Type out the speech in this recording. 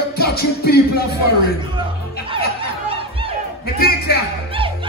Catching people are foreign. Me teacher.